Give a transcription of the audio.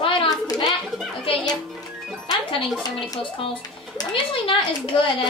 Right off the bat. Okay, yep. I'm cutting so many close calls. I'm usually not as good.